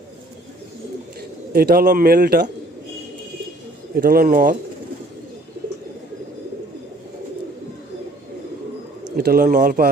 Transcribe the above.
এটা হলো মেলটা, এটা হলো নর, এটা হলো নর।